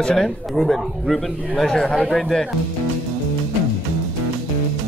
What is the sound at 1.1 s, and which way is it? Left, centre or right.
A man's voice, centre.